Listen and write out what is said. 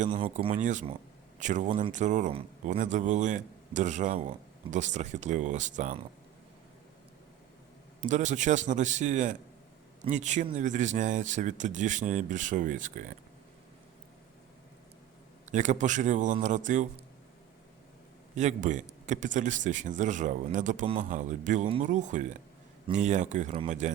Комунізму, червоним терором вони довели державу до страхітливого стану. До речі, сучасна Росія нічим не відрізняється від тодішньої більшовицької, яка поширювала наратив: якби капіталістичні держави не допомагали білому рухові, ніякої громадянської.